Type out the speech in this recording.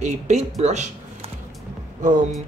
A paintbrush.